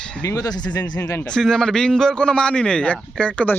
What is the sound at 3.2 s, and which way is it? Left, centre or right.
Speech, left.